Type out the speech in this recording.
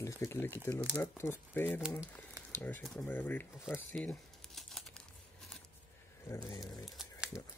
Es que aquí le quité los datos, pero a ver si hay forma de abrirlo fácil. A ver, a ver, a ver, no.